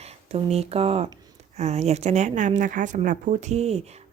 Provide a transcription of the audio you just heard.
ตรงนี้ก็ อยากจะแนะนำนะคะสำหรับผู้ที่